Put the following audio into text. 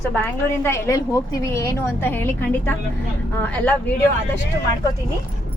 So ಬ್ಯಾಂಗ್ಳೂರಿಂದ ಎಲ್ಲೆಲ್ಲಿ ಹೋಗ್ತೀವಿ ಏನು ಅಂತ ಹೇಳಿ ಖಂಡಿತ ಎಲ್ಲ ವಿಡಿಯೋ ಆದಷ್ಟು ಮಾಡ್ಕೋತೀನಿ.